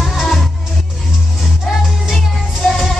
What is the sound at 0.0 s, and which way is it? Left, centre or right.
Music, centre.